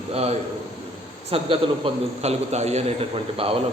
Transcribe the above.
సద్గతులు కలుగుతాయి అనేటటువంటి భావన.